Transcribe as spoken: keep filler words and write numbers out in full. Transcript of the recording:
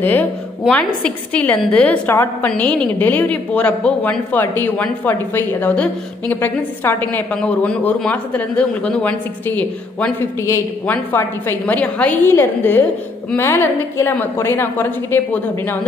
One சிக்ஸ்டிலேருந்து start பண்ணி நீங்கள் delivery போகிறப்போ one forty one forty five, அதாவது நீங்கள் ப்ரெக்னன்சி ஸ்டார்டிங்னா எப்போங்க ஒரு ஒன் ஒரு மாதத்துலேருந்து உங்களுக்கு வந்து one sixty, one fifty eight, one forty five இது மாதிரி ஹையிலேருந்து மேலேருந்து கீழே குறையா குறைஞ்சிக்கிட்டே போகுது அப்படின்னா வந்து.